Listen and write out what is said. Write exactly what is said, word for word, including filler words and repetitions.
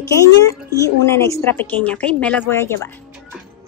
Pequeña y una en extra pequeña, ¿ok? Me las voy a llevar.